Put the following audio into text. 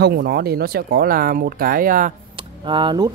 Hông của nó thì nó sẽ có là một cái nút.